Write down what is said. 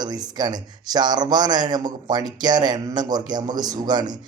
റിസ്ക്കാണ്. പക്ഷെ അർബാനായ നമുക്ക് പണിക്കാരെ എണ്ണം കുറയ്ക്കുക, നമുക്ക് സുഖമാണ്.